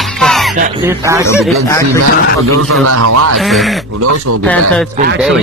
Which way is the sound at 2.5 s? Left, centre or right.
Right.